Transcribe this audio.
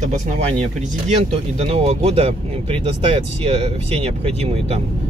Обоснование президенту и до Нового года предоставят все необходимые там.